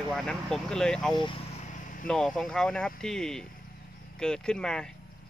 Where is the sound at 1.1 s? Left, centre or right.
Left.